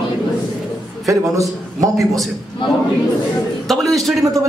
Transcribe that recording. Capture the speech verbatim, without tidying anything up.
फेरि भन्नुहोस्, मपीबोसेत। तपाईँले स्टडीमा तपाईँले।